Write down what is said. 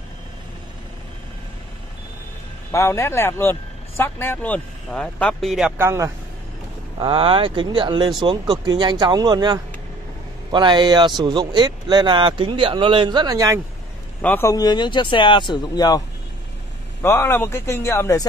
Bao nét lẹt luôn, sắc nét luôn. Đấy, táp pi đẹp căng này. Đấy, kính điện lên xuống cực kỳ nhanh chóng luôn nhá. Con này sử dụng ít nên là kính điện nó lên rất là nhanh. Nó không như những chiếc xe sử dụng nhiều. Đó là một cái kinh nghiệm để.